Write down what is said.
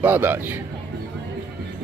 Badać.